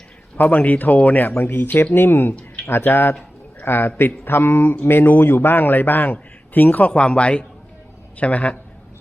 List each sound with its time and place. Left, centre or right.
0.3 s a man's voice: left